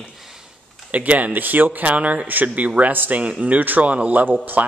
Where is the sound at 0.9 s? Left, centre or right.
Right.